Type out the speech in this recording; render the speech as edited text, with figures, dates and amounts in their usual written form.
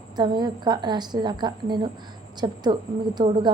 తమ యొక్క రాష్ట్ర దాకా నేను చెప్తూ మీకు తోడుగా.